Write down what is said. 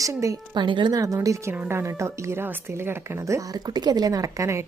പണികൾ നടന്നുകൊണ്ടിരിക്കുന്നതുകൊണ്ടാണ് കേട്ടോ ഈ ഒരു അവസ്ഥയിൽ കിടക്കണത്. പാറുക്കുട്ടിക്ക് അതിലെ നടക്കാനായിട്ട്.